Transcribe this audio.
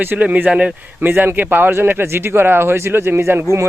হয়েছিল, মিজানকে পাওয়ার জন্য একটা জিডি করা হয়েছিল যে মিজান গুম।